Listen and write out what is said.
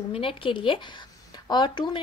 Minute के लिए। और 2 मिनट।